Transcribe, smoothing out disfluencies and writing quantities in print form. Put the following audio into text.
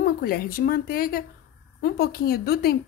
Uma colher de manteiga, um pouquinho do tempero.